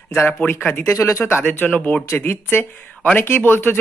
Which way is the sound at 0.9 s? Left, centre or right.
Left.